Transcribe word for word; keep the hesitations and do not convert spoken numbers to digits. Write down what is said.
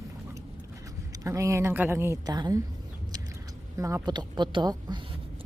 Ang ingay ng kalangitan. Mga putok-putok.